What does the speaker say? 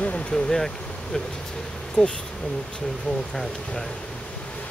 Enorm veel werk het kost om het voor elkaar te krijgen.